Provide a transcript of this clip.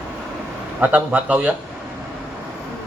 आता आपण भात खाऊया.